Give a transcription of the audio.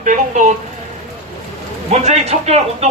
매국노 문재인 척결 운동.